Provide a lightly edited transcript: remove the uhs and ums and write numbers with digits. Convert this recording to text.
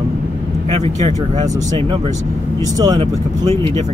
Every character who has those same numbers, you still end up with completely different